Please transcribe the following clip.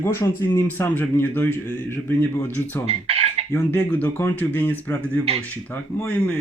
Głosząc innym sam, żeby nie był odrzucony. I on biegł, dokończył wieniec sprawiedliwości, tak? Moim